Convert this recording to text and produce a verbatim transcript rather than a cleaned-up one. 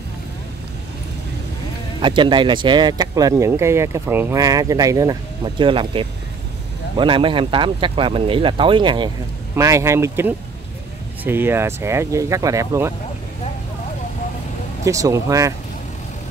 Ở trên đây là sẽ chắc lên những cái cái phần hoa trên đây nữa nè, mà chưa làm kịp. Bữa nay mới hai mươi tám, chắc là mình nghĩ là tối ngày mai hai mươi chín thì sẽ rất là đẹp luôn á. Chiếc xuồng hoa.